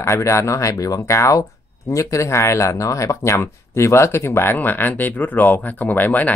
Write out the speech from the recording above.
Avira nó hay bị quảng cáo. Thứ nhất, cái thứ hai là nó hay bắt nhầm. Thì với cái phiên bản mà Antivirus Pro 2017 mới này.